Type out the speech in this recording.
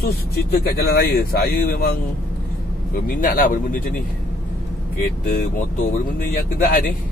Khusus cerita kat jalan raya, saya memang berminat lah benda-benda macam ni. Kereta, motor, benda-benda yang kenderaan ni.